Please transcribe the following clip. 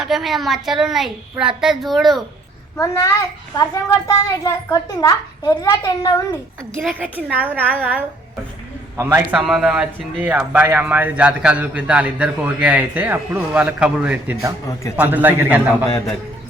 నాలుక మీద మచ్చలు ఉన్నాయి, ఇప్పుడు అత్త చూడు. మొన్న వర్షం కొడతాను ఇట్లా కొట్టిందా, ఎర్రటి ఎండ ఉంది. గిరకొచ్చింది, ఆగు రాగు ఆగు. అమ్మాయికి సంబంధం వచ్చింది, అబ్బాయి అమ్మాయి జాతకాలు చూపిద్దాం. వాళ్ళిద్దరికి ఓకే అయితే అప్పుడు వాళ్ళకి కబురు పెట్టిద్దాం. ఓకే. పంతుల దగ్గరికి వెళ్దాం. అబ్బాయి దగ్గర.